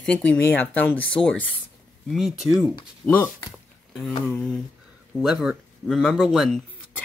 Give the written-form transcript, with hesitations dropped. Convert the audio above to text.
I think we may have found the source. Me too. Look. Whoever, remember when